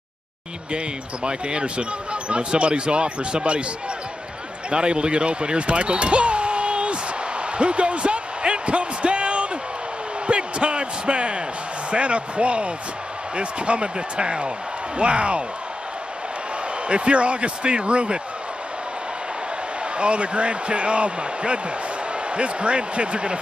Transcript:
Team game for Mike Anderson. And when somebody's off or somebody's not able to get open, here's Michael Qualls, who goes up and comes down. Big time smash. Santa Qualls is coming to town. Wow. If you're Augustine Rubit, oh, the grandkids, oh my goodness. His grandkids are going to